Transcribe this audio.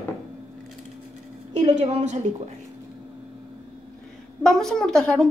Y lo llevamos a licuar. Vamos a amortajar un